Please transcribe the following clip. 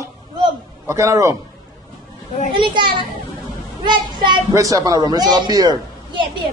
Rum. What kind of rum? Any kind of Red Stripe. Red Stripe and a rum. Red Stripe beer. Yeah, beer.